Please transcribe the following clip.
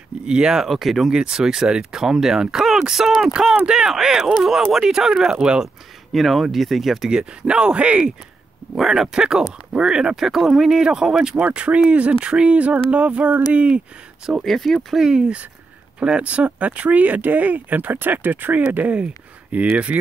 Yeah, okay, don't get so excited. Calm down. Calm down. Hey, what are you talking about? Well, you know, do you think you have to get... No, hey, we're in a pickle. We're in a pickle and we need a whole bunch more trees, and trees are lovely. So if you please, plant a tree a day and protect a tree a day. If you